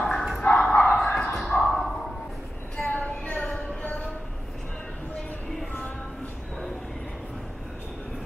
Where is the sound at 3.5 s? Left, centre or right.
Left.